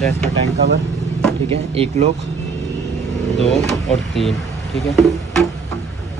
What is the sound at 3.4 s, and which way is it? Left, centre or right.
Speech, centre.